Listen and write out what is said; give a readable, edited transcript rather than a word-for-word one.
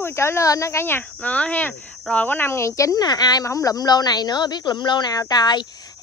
Trở lên đó cả nhà. Đó ha. Rồi có 5.900 nè, ai mà không lụm lô này nữa biết lụm lô nào trời.